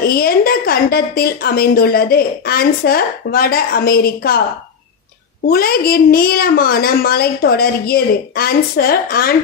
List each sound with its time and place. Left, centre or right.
0.0 s a woman's voice: left
5.5 s a woman's voice: left